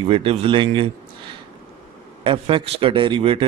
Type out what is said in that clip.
Derivatives लेंगे। Fx का derivative.